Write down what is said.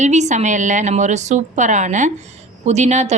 செல்வி சமையலில் நம்ம ஒரு சூப்பரான புதினா.